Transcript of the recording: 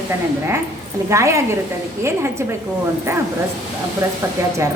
ಹೇಳ್ತಾನೆ ಅಂದರೆ, ಅಲ್ಲಿ ಗಾಯ ಆಗಿರುತ್ತೆ, ಅದಕ್ಕೆ ಏನು ಹಚ್ಚಬೇಕು ಅಂತ ಬೃಹಸ್ಪತ್ಯಾಚಾರ್ಯರು.